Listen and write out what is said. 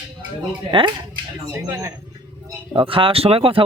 হ্যাঁ, খাওয়ার সময় কথা।